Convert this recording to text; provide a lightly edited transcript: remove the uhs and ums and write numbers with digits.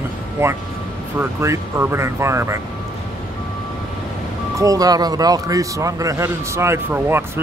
Want for a great urban environment. Cold out on the balcony, so I'm going to head inside for a walk through.